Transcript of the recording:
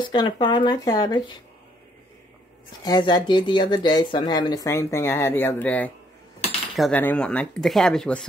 Just going to fry my cabbage as I did the other day. So I'm having the same thing I had the other day because I didn't want the cabbage was